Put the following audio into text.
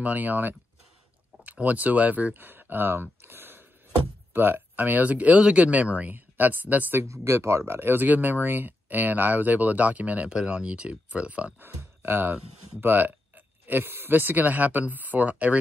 Money on it whatsoever. But I mean, it was a good memory. That's the good part about it. It was a good memory, and I was able to document it and put it on YouTube for the fun. But if this is going to happen for every